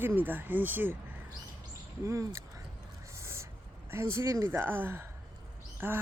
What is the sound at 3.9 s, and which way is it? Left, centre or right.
Speech, right.